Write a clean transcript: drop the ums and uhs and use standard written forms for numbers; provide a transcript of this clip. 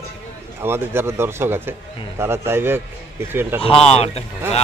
আমাদের যারা দর্শক আছে তারা চাইবে কিছু এন্টারটেনমেন্ট। হ্যাঁ, দেখো।